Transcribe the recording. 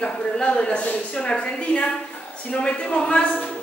Por el lado de la selección argentina, si nos metemos más